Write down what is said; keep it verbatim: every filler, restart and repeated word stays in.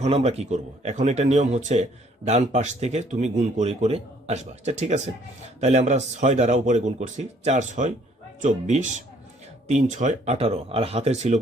এখন আমরা কি করব? এখন এটা নিয়ম হচ্ছে ডান পাশ থেকে তুমি গুণ করে করে আসবা। আচ্ছা, ঠিক আছে। তাহলে আমরা ছয় দ্বারা উপরে গুণ করছি, চার ছয় চব্বিশ, তিন ছয় আঠারো, আর হাতের ছিল।